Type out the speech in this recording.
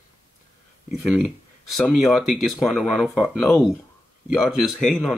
You feel me? Some of y'all think it's Quando Rondo fault. No. Y'all just hating on.